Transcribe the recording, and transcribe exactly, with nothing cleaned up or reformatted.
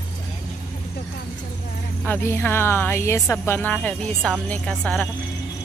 अभी तो काम चल रहा है। अभी हाँ ये सब बना है अभी सामने का सारा।